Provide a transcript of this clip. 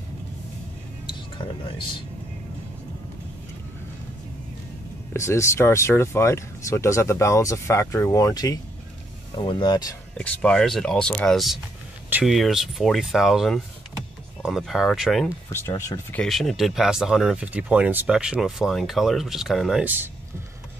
It's kind of nice. This is Star certified, so it does have the balance of factory warranty. And when that expires, it also has 2 years, 40,000 on the powertrain for Star certification. It did pass the 150 point inspection with flying colors, which is kind of nice.